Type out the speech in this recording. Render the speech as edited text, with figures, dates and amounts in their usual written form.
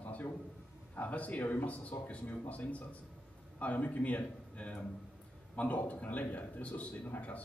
Jo, här ser jag ju massa saker som gjort massa insatser. Här har jag mycket mer mandat att kunna lägga lite resurser i den här klassen.